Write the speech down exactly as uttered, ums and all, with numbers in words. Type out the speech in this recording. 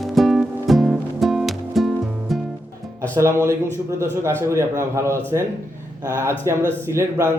আসসালামু আলাইকুম সুপ্রিয় দর্শক, আশা করি আপনারা ভালো আছেন। আজকে আমরা সিলেট ব্রাঞ্চ।